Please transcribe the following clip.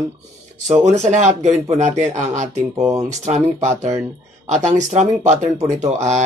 So una sa lahat, gawin po natin ang ating pong strumming pattern. At ang strumming pattern po nito ay